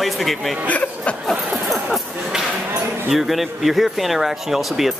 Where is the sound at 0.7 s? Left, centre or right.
Left.